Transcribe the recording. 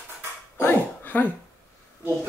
Hi. Hi. Little.